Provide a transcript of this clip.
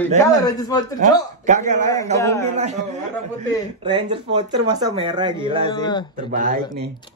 Enggak lah Rangers voucher, Cok. Kagak lah ya, nggak mungkin lah. Warna putih. Rangers voucher masa merah, gila sih. Terbaik nih.